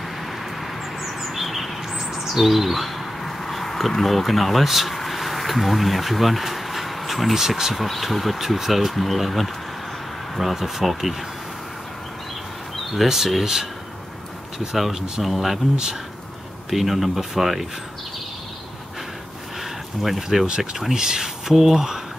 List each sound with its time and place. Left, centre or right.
1.0 s bird: centre
2.1 s chirp: centre
3.3 s a sound: centre
3.9 s speech: centre
4.9 s bee: centre
7.3 s speech: centre
7.7 s speech: centre
10.5 s speech: centre
12.9 s speech: centre
14.8 s speech: centre
16.7 s speech: centre
20.0 s speech: centre
20.9 s speech: right
21.5 s speech: centre